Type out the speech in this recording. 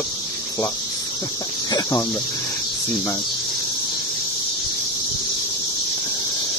Flux on the cement.